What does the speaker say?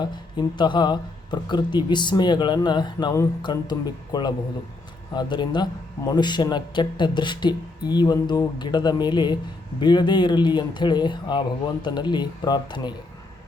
ಇಂತಹ ಪ್ರಕೃತಿ ವಿಸ್ಮಯಗಳನ್ನು ನಾವು ಕಣ್ತುಂಬಿಕೊಳ್ಳಬಹುದು. ಆದ್ದರಿಂದ ಮನುಷ್ಯನ ಕೆಟ್ಟ ದೃಷ್ಟಿ ಈ ಒಂದು ಗಿಡದ ಮೇಲೆ ಬೀಳದೇ ಇರಲಿ ಅಂಥೇಳಿ ಆ ಭಗವಂತನಲ್ಲಿ ಪ್ರಾರ್ಥನೆ.